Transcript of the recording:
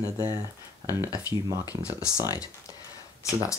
There, and a few markings at the side. So that's